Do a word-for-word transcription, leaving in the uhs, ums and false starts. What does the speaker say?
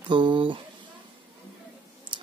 तो।